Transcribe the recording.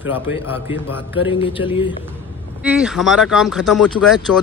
फिर आप आके बात करेंगे। चलिए हमारा काम ख़त्म हो चुका है।